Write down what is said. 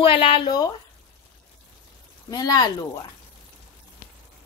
Wè lalo a? Men lalo a.